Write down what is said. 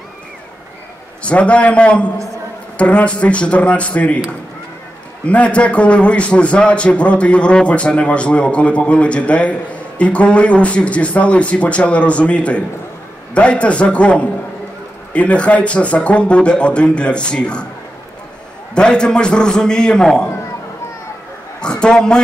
Згадаємо 13-14 рік. Не те, коли вийшли за чи проти Європи, це не важливо, коли побили дітей, і коли усіх дістали, всі почали розуміти. Дайте закон, і нехай це закон буде один для всіх. Дайте ми зрозуміємо, хто ми.